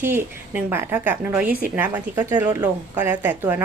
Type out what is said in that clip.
ที่ 1 บาทเท่ากับ 120 นะ บางทีก็จะลดลงก็แล้วแต่ตัวเนาะ